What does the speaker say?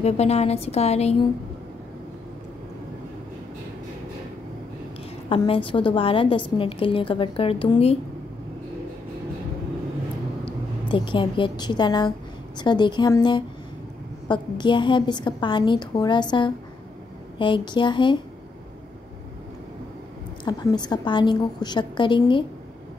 बनाना सिखा रही हूँ। अब मैं इसको दोबारा 10 मिनट के लिए कवर कर दूँगी। देखें अभी अच्छी तरह इसका देखें हमने पक गया है। अब इसका पानी थोड़ा सा रह गया है। अब हम इसका पानी को खुश्क करेंगे।